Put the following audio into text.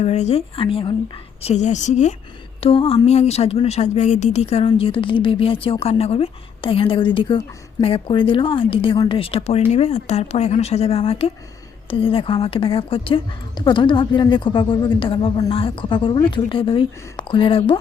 এবারে যে আমি এখন সেজে আসছি গিয়ে। তো আমি আগে সাজবো না, সাজবে আগে দিদি, কারণ যেহেতু দিদি বেবি আছে ও কান্না করবে। তাই এখানে দেখো দিদিকেও মেকআপ করে দিল, আর দিদি এখন ড্রেসটা পরে নেবে, আর তারপর এখানে সাজাবে আমাকে। তো যে দেখো আমাকে মেকআপ করছে। তো প্রথমে তো ভাবছিলাম যে খোপা করবো, কিন্তু এখন ভাববো না খোপা করবো না, চুলটা এভাবেই খুলে রাখবো।